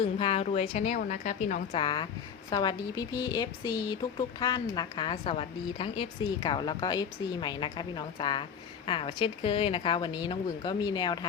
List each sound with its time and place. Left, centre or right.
0.2 s speech: left
1.8 s a woman's voice: centre